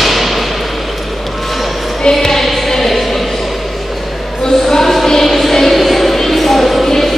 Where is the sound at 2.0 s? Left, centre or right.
Centre.